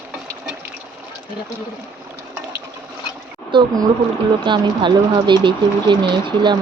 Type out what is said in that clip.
তো কুমড়ো ফুলগুলোকে আমি ভালোভাবে বেছে বুছে নিয়েছিলাম।